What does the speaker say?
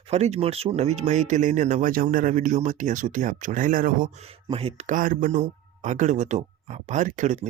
ફરી જ મળશું નવી જ માહિતી લઈને નવા જ આવનારા વિડીયોમાં. ત્યાં સુધી આપ જોડાયેલા રહો, માહિતગાર બનો, આગળ વધો. આભાર ખેડૂત.